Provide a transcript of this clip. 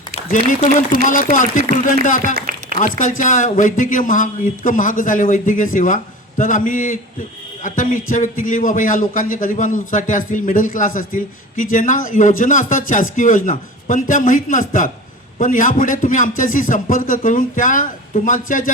जेणेकरून तुम्हाला तो आर्थिक भुर्दंड, आता आजकालच्या वैद्यकीय महाग, इतकं महाग झाले वैद्यकीय सेवा, तर आम्ही आता मी इच्छा व्यक्त केली बाबा ह्या लोकांच्या गरिबांसाठी असतील, मिडल क्लास असतील की ज्यांना योजना असतात, शासकीय योजना, पण त्या माहीत नसतात. पण ह्यापुढे तुम्ही आमच्याशी संपर्क करून त्या तुम्हाला ज्या.